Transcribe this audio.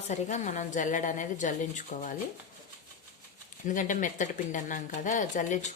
సరిగా మనం జల్లెడ అనేది జల్లించుకోవాలి. ఎందుకంటే మెత్తటి పిండి అన్నాం కదా, జల్లించుకు.